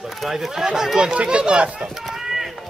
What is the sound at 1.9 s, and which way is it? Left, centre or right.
Chop, centre.